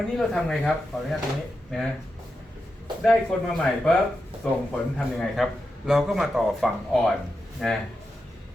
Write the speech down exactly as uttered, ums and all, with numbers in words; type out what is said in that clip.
นี้เราทำไงครับ ขออนุญาตตรงนี้นะ ได้คนมาใหม่ปั๊บส่งผลทำยังไงครับ เราก็มาต่อฝั่ง on นะ